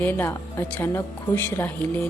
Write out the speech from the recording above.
अचानक खुश राहिले.